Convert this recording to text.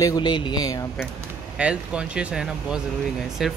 गुले ही लिए हैं यहाँ पे। हेल्थ कॉन्शियस रहना बहुत ज़रूरी है। सिर्फ।